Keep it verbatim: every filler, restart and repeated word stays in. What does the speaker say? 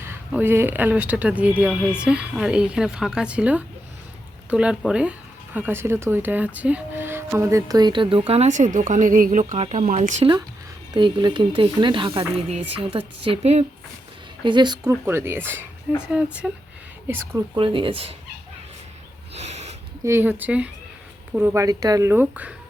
ওই যে অ্যালবেস্টারটা দিয়ে দেওয়া হয়েছে। আর এইখানে ফাঁকা ছিল, তোলার পরে ফাঁকা ছিল, তো ওইটা হচ্ছে আমাদের তো এটা দোকান আছে, দোকানের এইগুলো কাটা মাল ছিল, তো এইগুলো কিন্তু এখানে ঢাকা দিয়ে দিয়েছে, অর্থাৎ চেপে এই যে স্ক্রুপ করে দিয়েছে, বুঝতে পারছেন, স্ক্রুপ করে দিয়েছে। এই হচ্ছে পুরো বাড়িটার লোক।